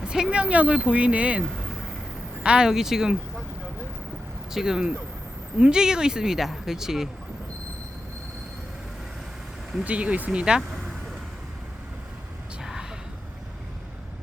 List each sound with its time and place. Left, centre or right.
0.0 s speech: centre
4.5 s speech: centre
9.8 s speech: centre
10.7 s vehicle: centre